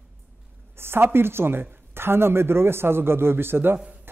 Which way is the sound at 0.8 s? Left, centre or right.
Right.